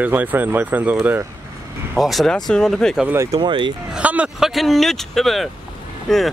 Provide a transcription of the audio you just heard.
There's my friend. My friend's over there. Oh, so that's the one to pick. I'll be like, don't worry. I'm a fucking YouTuber. Yeah.